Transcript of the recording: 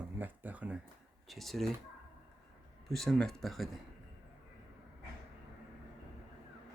Mətbəxinə keçirik. Bu isə mətbəxidir.